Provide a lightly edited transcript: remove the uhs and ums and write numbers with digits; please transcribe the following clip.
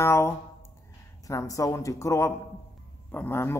ថ្នាំសូនជាគ្រាប់ប្រហែល។